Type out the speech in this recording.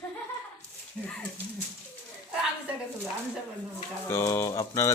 তো আপনারা।